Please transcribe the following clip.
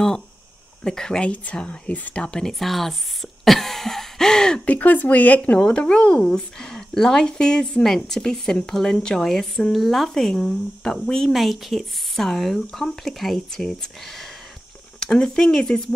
Not the creator who's stubborn, it's us. Because we ignore the rules. Life is meant to be simple and joyous and loving, but we make it so complicated. And the thing is